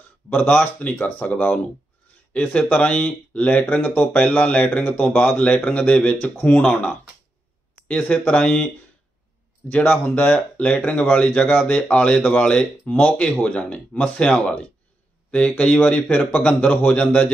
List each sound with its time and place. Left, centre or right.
0.3 s speech: left
9.7 s speech: left